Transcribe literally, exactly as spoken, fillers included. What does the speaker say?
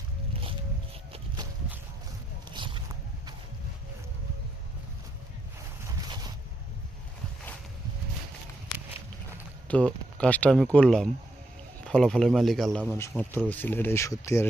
তো কাজটা আমি করলাম, ফলাফলের মালিক আল্লাহ, মানুষ মাত্র ছিল, এটাই সত্যি। আর।